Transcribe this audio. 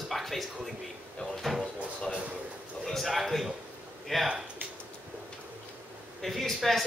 Backface cutting mean? It only draws one side of a Exactly. Yeah. If you specify